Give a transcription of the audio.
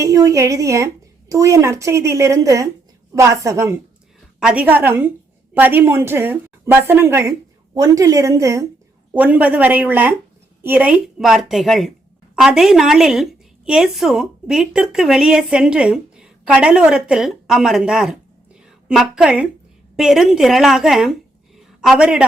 மத்தேயு எழுதிய தூய நற்செய்தியிலிருந்து வாசகம். அதிகாரம் 13, வசனங்கள் 1-9 வரையுள்ள இறை வார்த்தைகள். அதே நாளில் இயேசு வீட்டிற்கு வெளியே சென்று கடலோரத்தில் அமர்ந்தார். மக்கள் பெருந்திரளாக அவரிடம்.